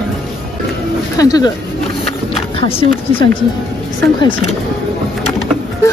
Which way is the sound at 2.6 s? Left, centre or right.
Left.